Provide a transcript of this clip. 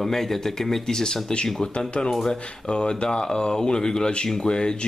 MediaTek MT6589 da 1,5